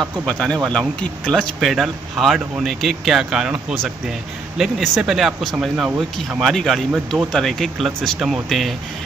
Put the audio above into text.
आपको बताने वाला हूं कि clutch pedal hard होने के क्या कारण हो सकते हैं। लेकिन इससे पहले आपको समझना होगा कि हमारी गाड़ी में दो तरह के क्लच सिस्टम होते हैं।